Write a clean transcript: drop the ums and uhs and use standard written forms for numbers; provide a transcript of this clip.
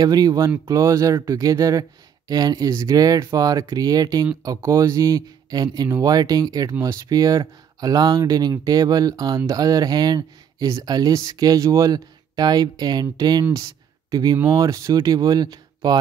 Everyone closer together and is great for creating a cozy and inviting atmosphere. A long dining table, on the other hand, is a less casual type and tends to be more suitable for